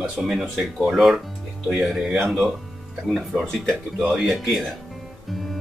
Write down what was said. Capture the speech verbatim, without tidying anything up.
Más o menos el color, le estoy agregando algunas florcitas que todavía quedan.